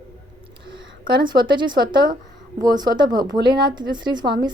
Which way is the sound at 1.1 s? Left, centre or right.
Centre.